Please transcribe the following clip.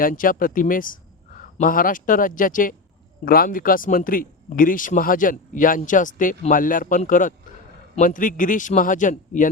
यांच्या प्रतिमेस महाराष्ट्र राज्याचे ग्रामविकास मंत्री गिरीश महाजन यांच्या हस्ते माल्यार्पण करत मंत्री गिरीश महाजन.